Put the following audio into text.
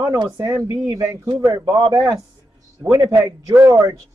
Sam B. Vancouver, Bob S. Winnipeg, George.